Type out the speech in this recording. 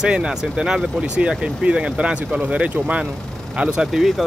Centenar de policías que impiden el tránsito a los derechos humanos, a los activistas.